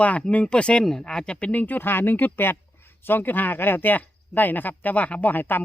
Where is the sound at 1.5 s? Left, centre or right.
Left.